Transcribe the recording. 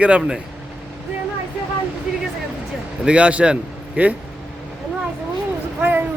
আপনি এদিকে আসেন। কি?